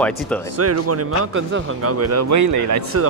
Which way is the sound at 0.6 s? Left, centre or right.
Right.